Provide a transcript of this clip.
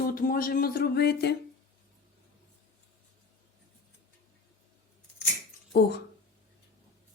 Тут можемо зробити. О!